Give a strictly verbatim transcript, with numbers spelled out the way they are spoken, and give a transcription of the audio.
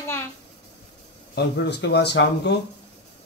और फिर उसके बाद शाम को?